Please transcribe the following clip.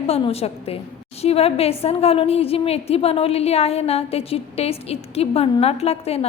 बनवू शकते. शिवाय बेसन घालून ही जी मेथी बनवलेली आहे ना, त्याची टेस्ट इतकी भन्नाट लागते ना.